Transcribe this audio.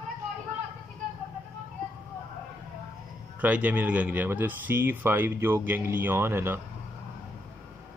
Trigeminal ganglion मतलब C5 जो ganglion है ना।